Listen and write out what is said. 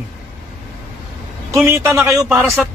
Kumita na kayo para sa